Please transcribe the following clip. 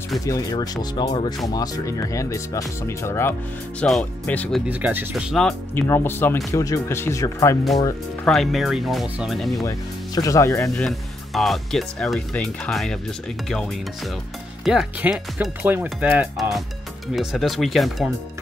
Revealing a ritual spell or ritual monster in your hand. They special summon each other out. So basically, these guys get special out. You normal summon Kyouju because he's your primary normal summon anyway. Searches out your engine, gets everything kind of just going. So yeah, can't complain with that. Like I said, this weekend